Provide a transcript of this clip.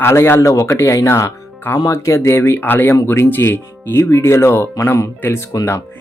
ఆలయాల్లో ఒకటి అయిన కామాఖ్యాదేవి ఆలయం గురించి ఈ వీడియోలో మనం తెలుసుకుందాం.